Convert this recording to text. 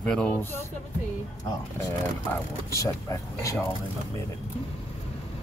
Vittles. Oh. And I will check back with y'all in a minute.